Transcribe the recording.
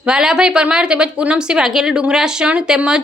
વાલાભાઈ પરમાર તેમજ પૂનમસિંહ વાઘેલા ડુંગરાસણ તેમજ.